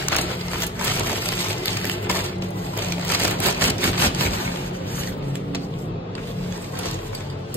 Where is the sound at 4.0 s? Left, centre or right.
Centre.